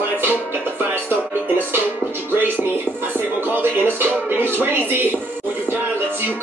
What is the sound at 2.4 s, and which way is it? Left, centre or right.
Music, right.